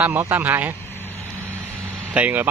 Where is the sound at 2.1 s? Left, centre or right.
Centre.